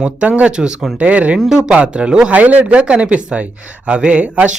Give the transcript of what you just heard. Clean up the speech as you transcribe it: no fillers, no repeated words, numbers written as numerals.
మొత్తంగా చూసుకుంటే రెండు పాత్రలు హైలైట్ గా కనిపిస్తాయి. అవే.